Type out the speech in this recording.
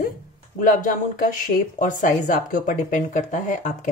गुलाब जामुन का शेप और साइज आपके ऊपर डिपेंड करता है, आप।